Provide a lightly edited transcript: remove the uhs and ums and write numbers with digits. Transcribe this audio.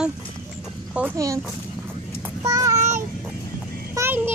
Hold hands. Bye. Bye.